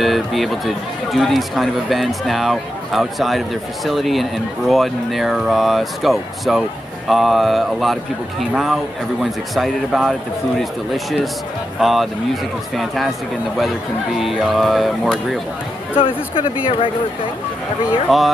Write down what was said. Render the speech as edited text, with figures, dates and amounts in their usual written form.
To be able to do these kind of events now outside of their facility and broaden their scope. So a lot of people came out, everyone's excited about it, the food is delicious, the music is fantastic, and the weather couldn't be more agreeable. So is this going to be a regular thing every year?